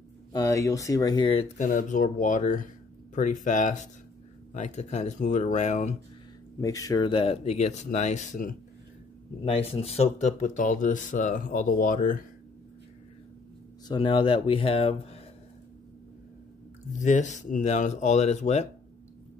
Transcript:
You'll see right here it's going to absorb water pretty fast. I like to kind of just move it around, make sure that it gets nice and soaked up with all the water. So now that we have this, now is all that is wet.